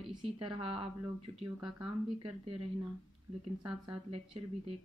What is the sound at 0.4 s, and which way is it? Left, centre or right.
Speech, centre.